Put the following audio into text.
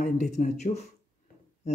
እንዴት ናችሁ?